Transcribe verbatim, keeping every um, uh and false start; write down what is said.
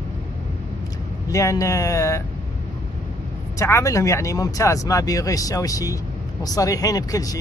لأن تعاملهم يعني ممتاز، ما بيغش أو شيء، وصريحين بكل شيء.